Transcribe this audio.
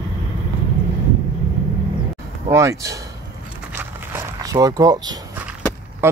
Right, so I've got